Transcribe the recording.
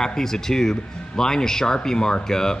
Piece of tube, line your Sharpie mark up.